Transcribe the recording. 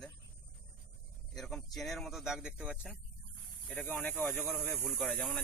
এরকম চেনের মতো দাগ দেখতে পাচ্ছেন, এটাকে অনেকে অজগরভাবে ভুল করে। যেমন।